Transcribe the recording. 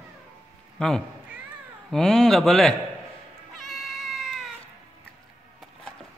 Mau? Nggak boleh.